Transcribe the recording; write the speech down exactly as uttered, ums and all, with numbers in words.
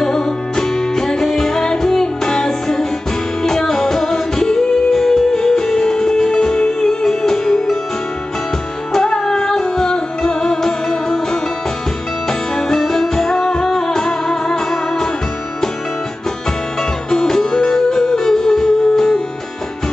輝きますように。